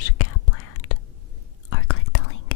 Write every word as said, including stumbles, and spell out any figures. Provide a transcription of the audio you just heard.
Catplant or click the link.